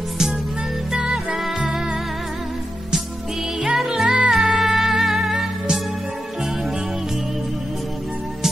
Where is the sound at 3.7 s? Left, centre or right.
Centre.